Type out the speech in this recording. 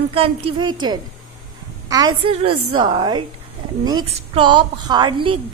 Uncultivated. As a result, next crop hardly